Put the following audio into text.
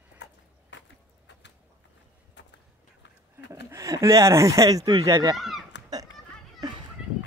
ले अरे तू.